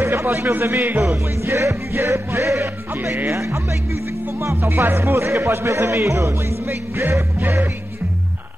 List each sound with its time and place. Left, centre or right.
0.0 s a man's voice: right
3.3 s speech: right
4.6 s speech: right
7.3 s music: right